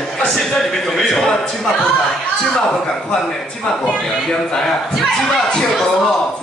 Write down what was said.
啊，现在你们有没有？这马无仝，这马无仝款呢，这马无定，你敢知影？这马唱歌吼。